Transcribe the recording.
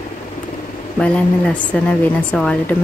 බලන්න ලස්සන වෙනස ඔයාලටම.